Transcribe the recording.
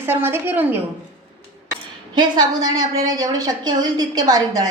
मिक्सरमध्ये फिरून घेऊ. हे साबुदाणे आपल्याला जेवढे शक्य होईल तितके बारीक दळायचे.